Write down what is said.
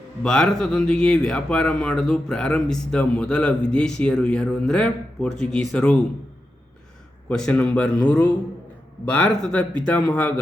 ಭಾರತದೊಂದಿಗೆ ವ್ಯಾಪಾರ ಮಾಡಲು ಪ್ರಾರಂಭಿಸಿದ ಮೊದಲ ವಿದೇಶಿಯರು ಯಾರು ಅಂದರೆ ಪೋರ್ಚುಗೀಸರು. ಕ್ವಶನ್ ನಂಬರ್ 100, ಭಾರತದ ಪಿತಾಮಹ.